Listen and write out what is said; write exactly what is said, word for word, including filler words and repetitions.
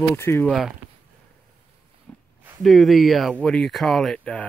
To uh, do the, uh, what do you call it, uh,